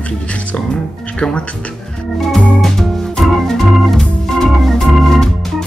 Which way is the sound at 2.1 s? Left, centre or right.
Centre.